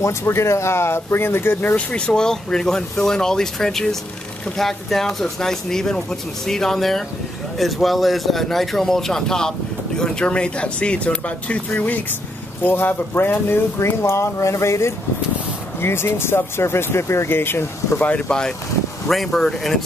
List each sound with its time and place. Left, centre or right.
0.2 s speech: left
19.0 s speech: centre